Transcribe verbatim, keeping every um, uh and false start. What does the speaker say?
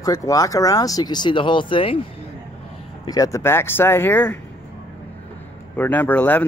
Quick walk around so you can see the whole thing. You got the back side here. We're number eleven.